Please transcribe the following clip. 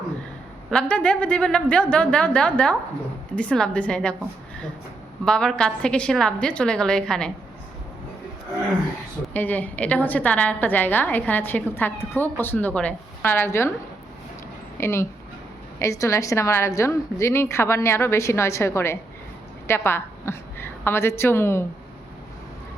লাভ দাও, দেবে দেবে, লাভ দাও দাও দাও দাও দাও, দিছে, লাভ দিছে। দেখো বাবার কাছ থেকে সে লাভ দিয়ে চলে গেল এখানে। এই যে এটা হচ্ছে তার একটা জায়গা, এখানে সে খুব থাকতে খুব পছন্দ করে। আর একজন ইনি, এই যে চলে আসছেন আমার আরেকজন, যিনি খাবার নিয়ে আরও বেশি নয় ছয় করে, ট্যাপা আমাদের চমু।